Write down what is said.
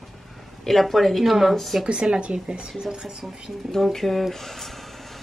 Et la poêle, elle est immense. Il n'y a que celle-là qui est épaisse, les autres elles sont fines. Donc.